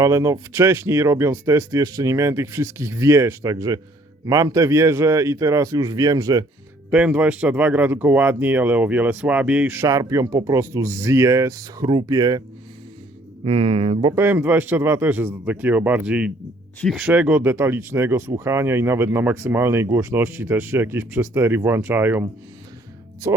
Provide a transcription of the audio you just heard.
Ale no wcześniej robiąc testy jeszcze nie miałem tych wszystkich wież, także mam te wieże i teraz już wiem, że PM22 gra tylko ładniej, ale o wiele słabiej. Sharp ją po prostu zje, schrupie. Bo PM22 też jest do takiego bardziej cichszego, detalicznego słuchania i nawet na maksymalnej głośności też się jakieś przestery włączają. Co